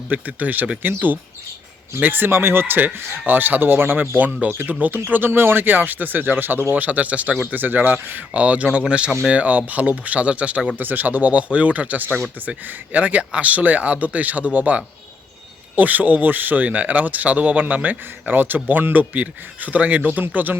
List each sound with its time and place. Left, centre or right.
0.1 s speech: right
5.1 s speech: right
6.7 s speech: right
7.5 s speech: right
10.8 s speech: right